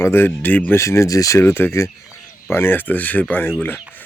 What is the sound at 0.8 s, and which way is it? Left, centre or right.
Speech, left.